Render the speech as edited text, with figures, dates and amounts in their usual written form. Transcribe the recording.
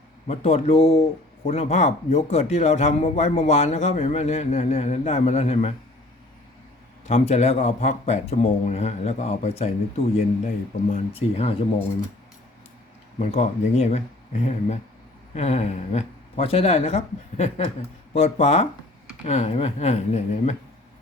มาตรวจดูคุณภาพโยเกิร์ตที่เราทำไว้เมื่อวานนะครับ เห็นไหมเนี่ย ได้มาแล้วเห็นไหม ทำเสร็จแล้วก็เอาพัก 8 ชั่วโมงนะฮะ แล้วก็เอาไปใส่ในตู้เย็นได้ประมาณ 4-5 ชั่วโมง เห็นไหม มันก็อย่างนี้เห็นไหม เห็นไหม เห็นไหม พอใช้ได้นะครับ เปิดฝา เห็นไหม เนี่ย เห็นไหม